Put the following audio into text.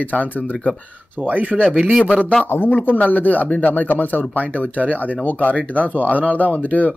Chance இருந்திருக்கு. So Aishwarya வெளியே வரது தான் அவங்களுக்கும் நல்லது அப்படின்ற மாதிரி கமல் சார் ஒரு பாயிண்ட்டை வச்சாரு. அது என்னவோ கரெக்ட் தான். ஸோ அதனால தான் வந்துட்டு.